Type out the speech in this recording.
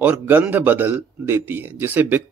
और गंध बदल देती है, जिसे।